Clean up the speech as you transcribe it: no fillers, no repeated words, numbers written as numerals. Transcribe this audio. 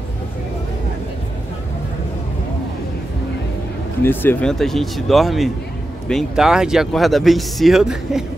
Nesse evento a gente dorme bem tarde e acorda bem cedo.